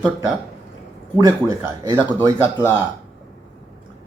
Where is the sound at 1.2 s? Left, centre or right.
Centre.